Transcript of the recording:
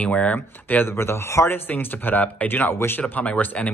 Anywhere. They were the hardest things to put up. I do not wish it upon my worst enemy.